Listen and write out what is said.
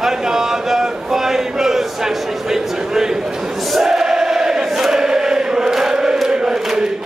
Another famous Ashes victory. Sing, sing, wherever you may be.